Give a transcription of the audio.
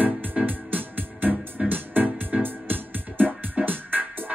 (no speech)